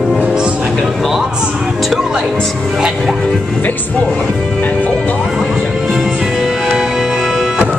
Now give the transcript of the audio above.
Second thoughts? Too late. Head back, face forward, and hold on.